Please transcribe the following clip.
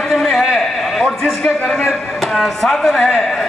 में है और जिसके घर में साधन है।